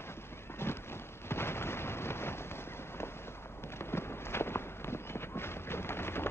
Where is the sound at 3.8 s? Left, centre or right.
Left.